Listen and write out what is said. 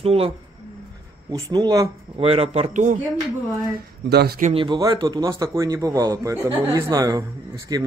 Уснула в аэропорту. С кем не бывает. Да, с кем не бывает. Вот у нас такое не бывало, поэтому не знаю, с кем.